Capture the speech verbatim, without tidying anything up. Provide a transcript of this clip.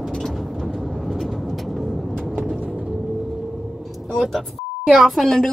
What the f y'all finna do?